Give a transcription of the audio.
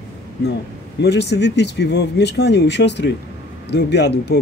No, możesz sobie wypić piwo w mieszkaniu u siostry. Do obiadu, po.